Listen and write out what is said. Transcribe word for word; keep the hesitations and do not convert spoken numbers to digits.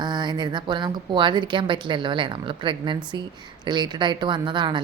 എന്നിരുന്നാൽ പോലെ നമുക്ക് പോവാതിരിക്കാൻ പറ്റില്ലല്ലോ അല്ലേ? നമ്മൾ പ്രഗ്നൻസി റിലേറ്റഡ് ആയിട്ട് വന്നതാണല്ലോ.